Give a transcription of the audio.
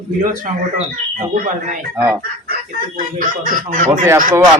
বৃহৎ সংগঠন, তবু পারে নাই। হ্যাঁ। কিন্তু বলবে কত সংগঠন। বলছে এত।